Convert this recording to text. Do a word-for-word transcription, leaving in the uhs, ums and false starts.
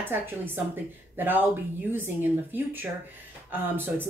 That's actually something that I'll be using in the future. Um, so it's